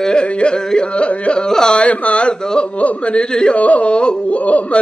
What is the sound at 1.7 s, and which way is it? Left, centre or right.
Speech, left.